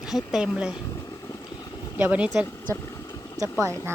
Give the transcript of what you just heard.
ให้เต็มเลย เดี๋ยววันนี้จะปล่อยน้ำ